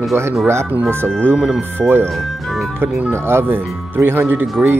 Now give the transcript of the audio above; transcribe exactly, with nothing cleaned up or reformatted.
Go ahead and wrap them with aluminum foil. And put it in the oven, three hundred degrees.